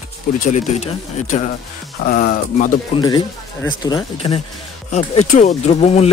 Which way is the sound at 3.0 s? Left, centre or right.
Centre.